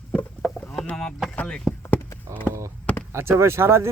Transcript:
আমার নাম আব্দুল খালেক। ও আচ্ছা ভাই, সারাদিন।